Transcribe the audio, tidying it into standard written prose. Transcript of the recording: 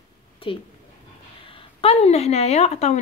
T. قالوا لنا هنايا عطاونا.